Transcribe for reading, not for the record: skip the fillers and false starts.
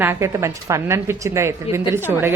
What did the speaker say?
నాకైతే మంచి ఫన్ అనిపించింది ఆ ఇత్తడి బిందెలు చూడగా.